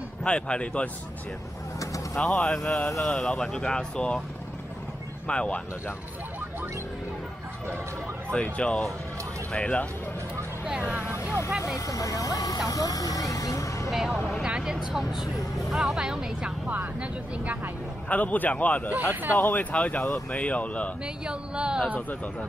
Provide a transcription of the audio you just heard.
他也排了一段时间，然后后来呢，那个老板就跟他说卖完了这样子，对，所以就没了。对啊，因为我看没什么人，我也想说是不是已经没有了，我赶快先冲去。啊，老板又没讲话，那就是应该还有。他都不讲话的，他直到后面才会讲说没有了，没有了。走这走这。